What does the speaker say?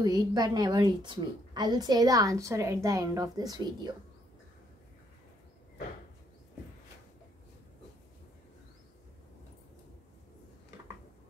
Eat but never eats me. I will say the answer at the end of this video.